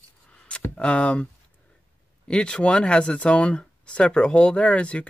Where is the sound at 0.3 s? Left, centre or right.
Centre.